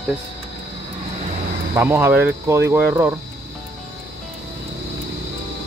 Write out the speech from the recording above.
Vamos a ver el código de error.